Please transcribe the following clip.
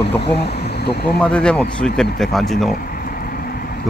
どこまででも続いてるって感じの。